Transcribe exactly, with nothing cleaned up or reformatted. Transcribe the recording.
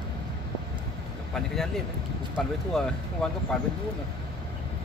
ปั่นจักรยานเล่นนะผมปั่นไปทั่วเมื่อวานก็ปั่นไปนู่นนะ